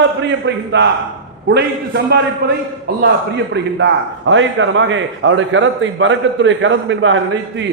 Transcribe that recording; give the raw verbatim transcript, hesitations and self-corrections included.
பிரியப்படுகின்றார். உழைத்து சம்பாதிப்பதை அல்லாஹ் பிரியப்படுகின்றான். அதன் காரணமாக அவருடைய கரத்தை பரக்கத்துடைய கரம் என்பதாக நினைத்து.